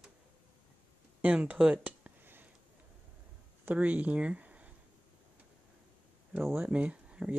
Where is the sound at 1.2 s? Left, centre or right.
Right.